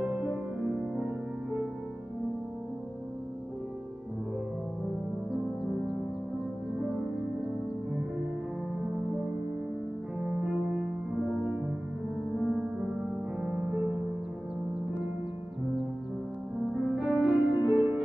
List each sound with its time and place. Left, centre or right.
0.0 s music: centre
6.8 s music: centre
10.1 s music: centre
16.7 s music: centre